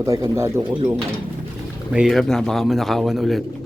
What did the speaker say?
Tayo kandado kulungan. Mahirap na, baka manakawan ulit.